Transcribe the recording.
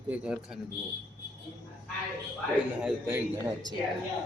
કોઈ કારખાને જુઓ, કોઈને હાલ ત્રણ જણા જ છે.